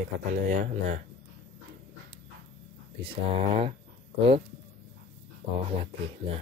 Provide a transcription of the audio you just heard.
Ikatannya ya. Nah, bisa ke bawah lagi. Nah,